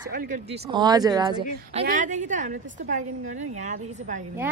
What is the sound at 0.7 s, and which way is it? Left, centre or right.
A woman's voice, centre.